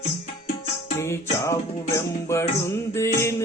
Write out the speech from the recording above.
నీ చావు వెంబడుంది.